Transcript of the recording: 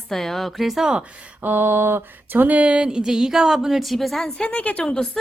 그래서 저는 이제 이가 화분을 집에서 한 세네 개 정도.